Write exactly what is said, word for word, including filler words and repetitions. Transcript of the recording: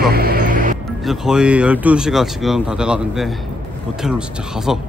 이제 거의 열두 시가 지금 다 돼가는데 호텔로 진짜 가서.